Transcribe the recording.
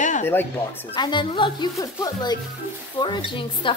They like boxes. And then look, you could put like foraging stuff.